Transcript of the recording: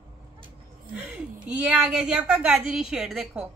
ये आ गया जी आपका गाजरी शेड, देखो।